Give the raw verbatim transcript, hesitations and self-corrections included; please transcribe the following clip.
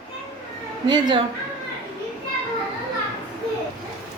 নিয়ে যাও।